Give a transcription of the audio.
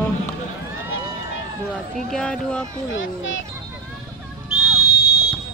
23-20.